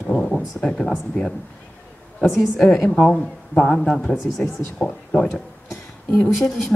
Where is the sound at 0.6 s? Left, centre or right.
Centre.